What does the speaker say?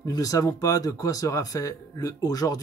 Nous ne savons pas de quoi sera fait le aujourd'hui.